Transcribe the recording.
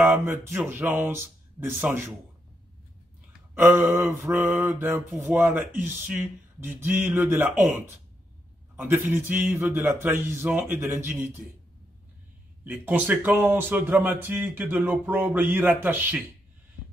D'urgence de 100 jours. Œuvre d'un pouvoir issu du deal de la honte, en définitive de la trahison et de l'indignité. Les conséquences dramatiques de l'opprobre y rattaché.